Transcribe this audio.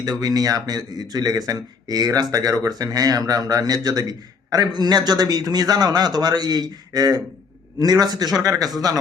দাবি নিয়ে আপনি চলে গেছেন, এই রাস্তা ঘেরাও করছেন, হ্যাঁ আমরা আমরা ন্যায্য দাবি। আরে ন্যায্য দাবি তুমি জানাও না, তোমার এই নির্বাচিত সরকারের কাছে জানাও।